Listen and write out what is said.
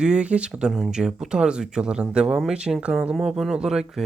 Videoya geçmeden önce bu tarz videoların devamı için kanalıma abone olarak ve